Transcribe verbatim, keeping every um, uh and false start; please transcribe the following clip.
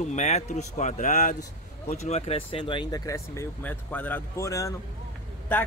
Metros quadrados, continua crescendo ainda, cresce meio metro quadrado por ano. Tá.